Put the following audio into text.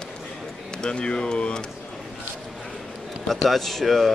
Then you attach